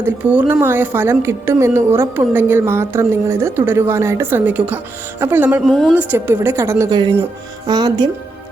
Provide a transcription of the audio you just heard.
അതിൽ പൂർണ്ണമായ ഫലം കിട്ടുമെന്ന് ഉറപ്പുണ്ടെങ്കിൽ മാത്രം നിങ്ങളിത് തുടരുവാനായിട്ട് ശ്രമിക്കുക. അപ്പോൾ നമ്മൾ 3 സ്റ്റെപ്പ് ഇവിടെ കടന്നു കഴിഞ്ഞു. ആദ്യം